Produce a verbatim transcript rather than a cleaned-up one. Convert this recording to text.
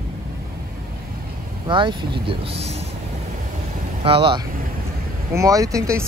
Vai, filho de Deus. Olha lá. Uma hora e trinta e